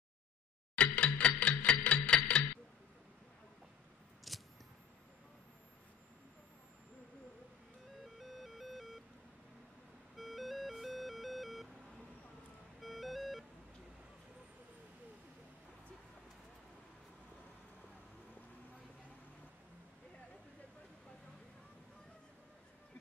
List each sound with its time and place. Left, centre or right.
0.7 s music: left
1.1 s guitar: left
4.3 s a sound: centre
8.0 s music: centre
10.1 s music: centre
12.8 s music: centre